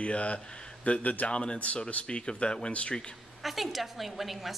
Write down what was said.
The dominance, so to speak, of that win streak? I think definitely winning West.